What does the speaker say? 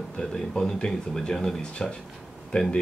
The important thing is the vaginal discharge 10 days.